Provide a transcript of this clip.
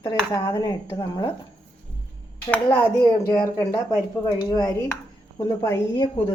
ഇത്രയും സാധനം ഇട്ട് നമ്മൾ വെള്ളം അധികം ചേർക്കണ്ട. പരിപ്പ് കഴുകി വാരി ഒന്ന് പയ്യെ.